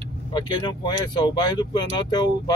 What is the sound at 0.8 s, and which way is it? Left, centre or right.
Speech, centre.